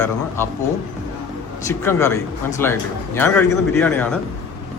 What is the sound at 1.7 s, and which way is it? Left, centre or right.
A man's voice, centre.